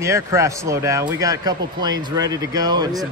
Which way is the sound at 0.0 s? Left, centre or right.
Centre.